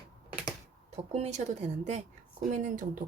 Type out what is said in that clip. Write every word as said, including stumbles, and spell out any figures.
더 꾸미셔도 되는데 꾸미는 정도.